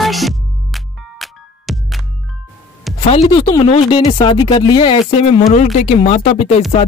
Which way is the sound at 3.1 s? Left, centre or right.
Left.